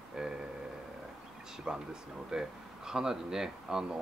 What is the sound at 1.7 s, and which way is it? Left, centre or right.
Speech, centre.